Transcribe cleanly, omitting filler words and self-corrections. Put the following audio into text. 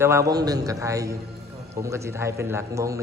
แต่ว่าวงหนึ่งก็ถ่ายอยู่ ผมก็สิถ่ายเป็นหลักวงหนึ่ง